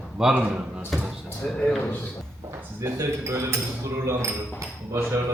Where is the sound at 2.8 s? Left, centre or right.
Right.